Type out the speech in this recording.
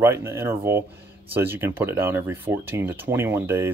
Right in the interval, it says you can put it down every 14 to 21 days.